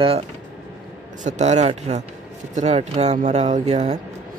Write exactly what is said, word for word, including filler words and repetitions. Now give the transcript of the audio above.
सतारह अठारह सत्रह अठारह हमारा हो गया है।